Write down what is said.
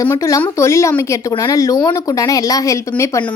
அது மட்டும் இல்லாமல் தொழில் அமைக்கிறதுக்கு உண்டான லோனுக்கு உண்டான எல்லா ஹெல்ப்புமே பண்ணுவாங்க.